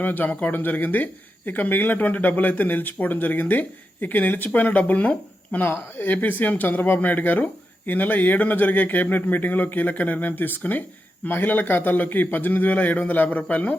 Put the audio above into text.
జమ కావడం జరిగింది. ఇక మిగిలినటువంటి డబ్బులు అయితే నిలిచిపోవడం జరిగింది. ఇక నిలిచిపోయిన డబ్బులను మన ఏపీ సీఎం చంద్రబాబు నాయుడు గారు ఈ నెల 7న జరిగే కేబినెట్ మీటింగ్లో కీలక నిర్ణయం తీసుకుని మహిళల ఖాతాల్లోకి 18,750 రూపాయలను.